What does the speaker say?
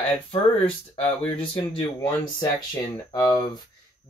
At first, we were just going to do one section of